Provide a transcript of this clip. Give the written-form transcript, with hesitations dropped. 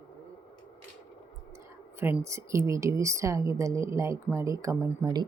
Friends, ಈ video ಇಷ್ಟ ಆಗಿದ್ದಲ್ಲಿ ಲೈಕ್ ಮಾಡಿ, ಕಮೆಂಟ್ ಮಾಡಿ.